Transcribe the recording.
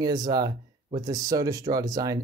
Is with this SodaStraw design,